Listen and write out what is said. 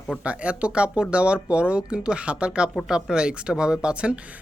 কাপড়টা এত কাপড় দেওয়ার পরেও কিন্তু হাতার কাপড়টা আপনারা এক্সট্রাভাবে পাচ্ছেন।